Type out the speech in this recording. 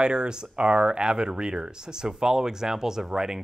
Writers are avid readers, so follow examples of writing.